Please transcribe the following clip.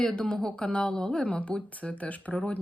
До мого каналу, але, мабуть, це теж природні.